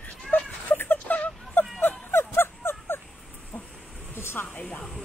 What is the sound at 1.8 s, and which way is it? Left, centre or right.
Music, left.